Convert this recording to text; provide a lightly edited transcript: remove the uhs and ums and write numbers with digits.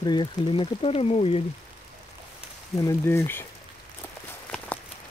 Приехали, на которой мы уедем. Я надеюсь.